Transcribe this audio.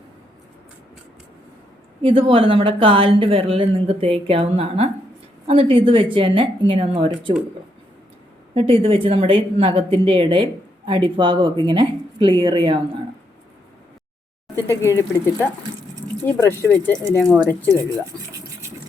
ഇതുപോലെ നമ്മുടെ കാലിന്റെ വിരലിൽ നിങ്ങൾക്ക് തേക്കാവുന്നതാണ്. എന്നിട്ട് ഇത് വെച്ച് തന്നെ ഇങ്ങനെ ഒന്ന് ഉരച്ചു കൊടുക്കണം. എന്നിട്ട് ഇത് വെച്ച് നമ്മുടെ ഈ നഖത്തിന്റെ ഇടയിൽ അടിഭാഗമൊക്കെ ഇങ്ങനെ ക്ലിയർ ചെയ്യാവുന്നതാണ്. നഖത്തിന്റെ കീഴിൽ പിടിച്ചിട്ട് ഈ ബ്രഷ് വെച്ച് ഇതിനെ അങ്ങ് ഉരച്ച് കഴുകുക.